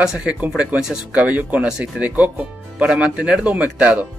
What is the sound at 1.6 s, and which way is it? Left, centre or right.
Speech, centre.